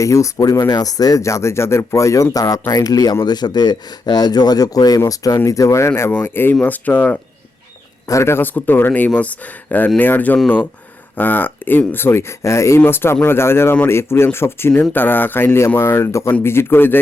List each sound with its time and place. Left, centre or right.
0.0 s speech: left
3.2 s speech: left
5.9 s a man's voice: left
8.0 s a man's voice: left
12.8 s speech: left